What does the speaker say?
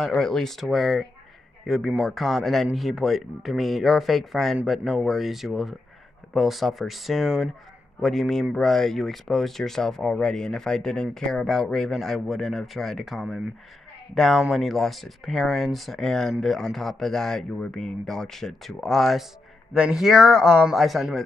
Or at least to where he would be more calm. And then he put to me, you're a fake friend, but no worries, you will suffer soon. What do you mean, bruh? You exposed yourself already. And if I didn't care about Raven, I wouldn't have tried to calm him down when he lost his parents. And on top of that, you were being dog shit to us. Then here, I sent him a